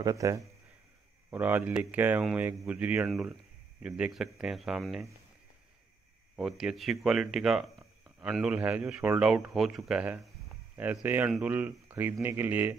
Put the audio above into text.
स्वागत है। और आज लेके आया हूँ मैं एक गुजरी अंडुल, जो देख सकते हैं सामने। बहुत ही अच्छी क्वालिटी का अंडुल है जो सोल्ड आउट हो चुका है। ऐसे ही अंडुल खरीदने के लिए।